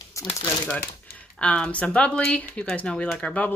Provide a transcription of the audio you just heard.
It's really good. Some bubbly. You guys know we like our bubbly.